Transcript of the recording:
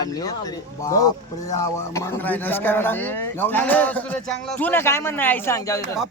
बापरे, हवा मग राहिलंस काय बेटा? गावनाले. तू ना काय म्हणणं आहे आई सांग जाऊ दे.